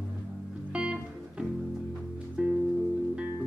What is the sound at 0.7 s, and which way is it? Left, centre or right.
Music, centre.